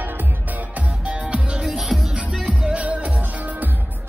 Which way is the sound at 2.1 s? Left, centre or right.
Right.